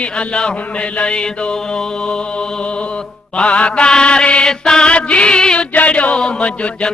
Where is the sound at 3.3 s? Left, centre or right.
Left.